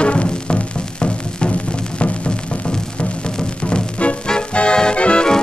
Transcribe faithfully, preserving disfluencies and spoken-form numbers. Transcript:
(no speech)